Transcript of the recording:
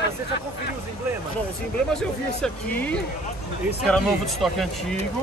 Você já conferiu os emblemas? Não, os emblemas eu vi esse aqui, esse que era novo de estoque antigo.